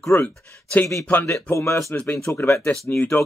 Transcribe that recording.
Group. TV pundit Paul Merson has been talking about Destiny Udogie.